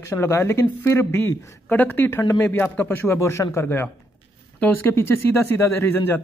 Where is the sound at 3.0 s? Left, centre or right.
Left.